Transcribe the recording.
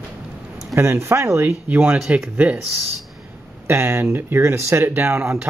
And then finally, you want to take this and you're going to set it down on top.